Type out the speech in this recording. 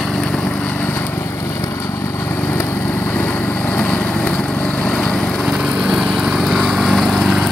(no speech)